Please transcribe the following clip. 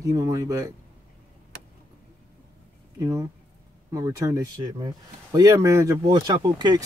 Give my money back. You know, I'm gonna return that shit, man. But yeah, man, your boy Chappo Kicks.